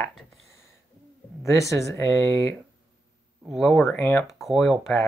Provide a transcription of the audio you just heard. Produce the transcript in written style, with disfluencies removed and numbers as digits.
This is a lower amp coil pack.